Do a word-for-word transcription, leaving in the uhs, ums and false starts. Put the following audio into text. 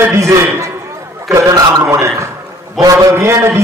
Ne disait que dana am lu mu nekk booba, rien ne.